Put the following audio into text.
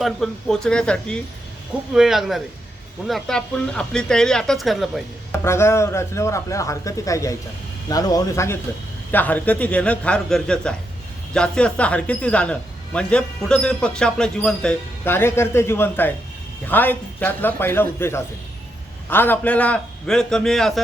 लोकांपर्यंत पोहोचण्यासाठी खूप वेळ लागणार आहे. म्हणून आता आपण आपली तयारी आताच करायला पाहिजे. प्रगा रचनेवर आपल्याला हरकती काय घ्यायच्या, नानू भाऊनी सांगितलं, त्या हरकती घेणं फार गरजेचं आहे. जास्तीत जास्त हरकती जाणं म्हणजे कुठंतरी पक्ष आपला जिवंत आहे, कार्यकर्ते जिवंत आहेत, हा एक त्यातला पहिला उद्देश असेल. आज आपल्याला वेळ कमी आहे असं.